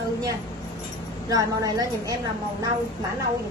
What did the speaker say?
Nha. Rồi màu này lên giùm em là màu nâu, mã nâu.